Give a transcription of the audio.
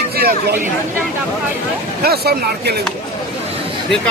জলই নেই। হ্যাঁ, সব নারকেল এগুলো। বেকার।